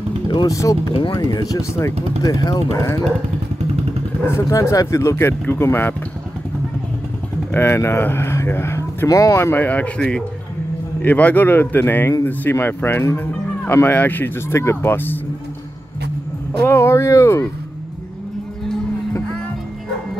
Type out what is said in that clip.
It was so boring. It's just like, what the hell, man? Sometimes I have to look at Google Map. And yeah, tomorrow I might actually, if I go to Da Nang to see my friend, I might actually just take the bus. Hello, how are you?